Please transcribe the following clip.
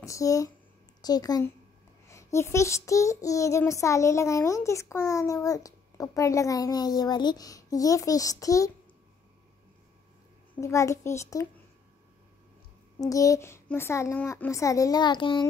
देखिए चिकन, ये फ़िश थी, ये जो मसाले लगाए हुए हैं जिसको उन्होंने वो ऊपर लगाए हुए हैं, ये वाली, ये फ़िश थी, ये वाली फ़िश थी। ये मसाले लगा के उन्होंने।